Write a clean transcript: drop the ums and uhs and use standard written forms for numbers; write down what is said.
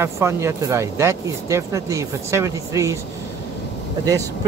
Have fun here today. That is definitely, if it's 73s, there's